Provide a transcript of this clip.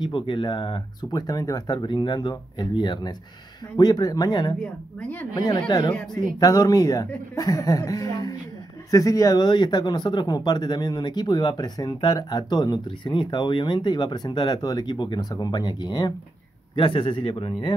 Equipo que la supuestamente va a estar brindando el viernes. Mañana. Mañana, claro. Sí, estás dormida. Cecilia Godoy está con nosotros como parte también de un equipo y va a presentar a todo, nutricionista obviamente, y va a presentar a todo el equipo que nos acompaña aquí, ¿eh? Gracias, Cecilia, por venir, ¿eh?